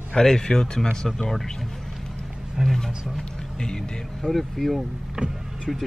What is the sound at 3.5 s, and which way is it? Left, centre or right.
Speech, centre.